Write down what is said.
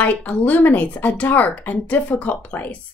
Light illuminates a dark and difficult place.